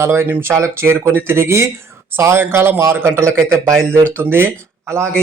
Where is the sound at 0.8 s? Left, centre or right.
Right.